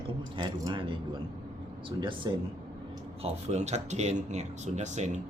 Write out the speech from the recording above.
โอ้แท้ดูง่ายเลยหยวน ซุนยัตเซน ขอบเฟืองชัดเจนเนี่ยซุนยัตเซน